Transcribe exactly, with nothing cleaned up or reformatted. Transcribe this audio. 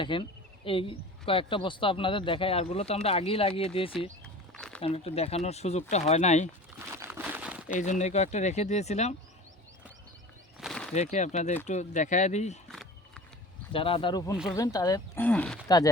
দেখেন এই কয়েকটা বস্তা আপনাদের দেখাই, আরগুলো তো আমরা আগেই লাগিয়ে দিয়েছি, কারণ একটু দেখানোর সুযোগটা হয় নাই, এই জন্য এই কয়েকটা রেখে দিয়েছিলাম, রেখে আপনাদের একটু দেখায় দিই, যারা আদা রোপণ করবেন তাদের কাজে।